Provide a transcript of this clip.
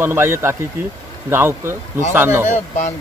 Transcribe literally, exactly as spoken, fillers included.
बनवाइए ताकि कि गांव को नुकसान न हो।